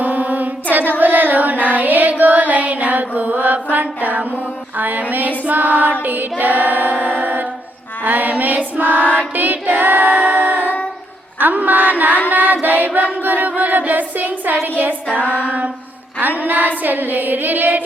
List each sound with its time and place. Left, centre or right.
0.0 s child singing: right
4.8 s a sound: right
5.5 s music: right
6.4 s choir: right
8.0 s music: right
9.1 s choir: right
10.1 s singing: right
10.5 s music: right
11.6 s music: right
12.3 s singing: right
13.2 s a sound: right
15.4 s a sound: right
16.2 s a sound: right